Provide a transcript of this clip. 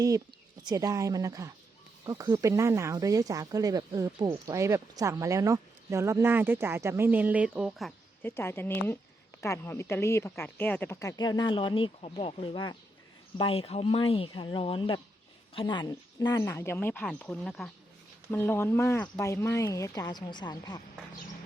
รีบเสียดายมันนะคะ ก็คือเป็นหน้าหนาวด้วยเจ๊จ๋าก็เลยแบบเออปลูกไว้แบบสั่งมาแล้วเนาะเดี๋ยวรอบหน้าเจ๊จ๋าจะไม่เน้น red oak ค่ะเจ๊จ๋าจะเน้นผักกาดหอมอิตาลีผักกาดแก้วแต่ผักกาดแก้วหน้าร้อนนี่ขอบอกเลยว่า ใบเขาไหม้ค่ะ ร้อนแบบขนาดหน้าหนาวยังไม่ผ่านพ้นนะคะ มันร้อนมากใบไหม้เจ๊จ๋าสงสารผัก